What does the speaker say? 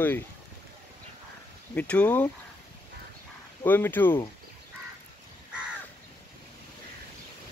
Mithu, ओए मिठू।